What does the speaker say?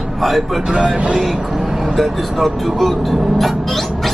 Hyperdrive leak. That is not too good.